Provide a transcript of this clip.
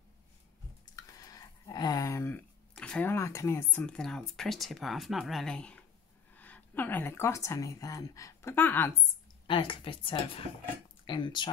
I feel like I need something else pretty, but I've not really got anything. But that adds a little bit of interest.